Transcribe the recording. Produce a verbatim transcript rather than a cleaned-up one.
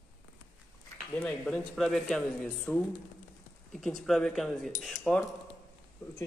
Demak, birinchi probirkamizga suv, ikkinchi probirkamizga ishqor, uchinchi.